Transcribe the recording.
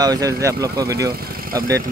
वैसे वैसे आप लोग को वीडियो अपडेट।